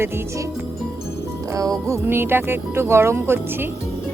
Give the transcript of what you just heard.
দিয়েছি, তো ঘুগনিটাকে একটু গরম করছি।